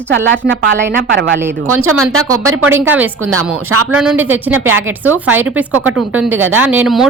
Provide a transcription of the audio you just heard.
చల్లార్చిన పాలైనా పర్వాలేదు. కొంచెం అంతా కొబ్బరి పొడి ఇంకా వేసుకుందాము. షాప్ లో నుండి తెచ్చిన ప్యాకెట్స్ 5 రూపీస్కి ఒకటి ఉంటుంది కదా, నేను 3.